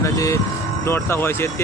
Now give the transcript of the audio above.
જે નોરતા હોય છે.